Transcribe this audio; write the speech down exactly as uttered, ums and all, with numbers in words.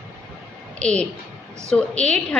eight. So eight.